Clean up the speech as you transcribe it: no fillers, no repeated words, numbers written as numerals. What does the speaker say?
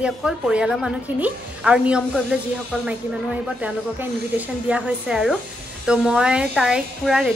অকল পৰিয়ালৰ মানুহখিনি আৰু নিয়ম কৰিবলৈ যিসকল মাইকী মানুহ আহিব, তেওঁলোককে ইনভিটেশ্যন দিয়া হৈছে। আৰু তো মই তাইক পূৰা।